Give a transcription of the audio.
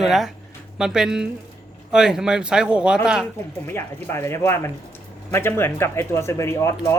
อยู่นะ มันเป็น เอ้ยทำไมไซส์6วะต้า เอาจริงผมไม่อยากอธิบายเลยนะเพราะว่ามันจะเหมือนกับไอตัวเซเบริออสล้อ